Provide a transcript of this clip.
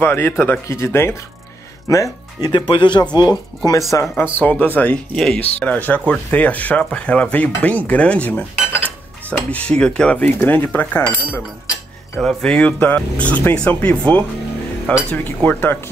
Vareta daqui de dentro, né? E depois eu já vou começar as soldas aí. E é isso. Já cortei a chapa, ela veio bem grande, mano. Essa bexiga aqui, ela veio grande pra caramba, mano. Ela veio da suspensão pivô. Aí eu tive que cortar aqui.